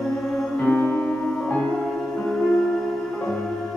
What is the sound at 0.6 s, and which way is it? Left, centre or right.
Music, left.